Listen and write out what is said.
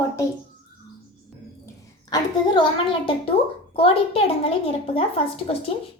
கோட்டை. அடுத்தது Roman letter 2, கோடிட்ட இடங்களை நிரப்புக. First question.